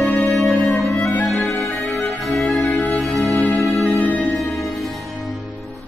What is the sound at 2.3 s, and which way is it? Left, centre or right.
Music, centre.